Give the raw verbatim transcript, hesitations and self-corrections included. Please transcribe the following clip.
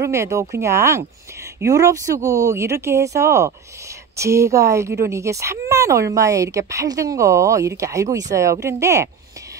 여름에도 그냥 유럽 수국 이렇게 해서 제가 알기로는 이게 삼만 얼마에 이렇게 팔던 거 이렇게 알고 있어요. 그런데.